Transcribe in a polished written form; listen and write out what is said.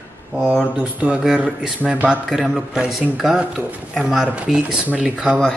और दोस्तों अगर इसमें बात करें हम लोग प्राइसिंग का, तो MRP इसमें लिखा हुआ।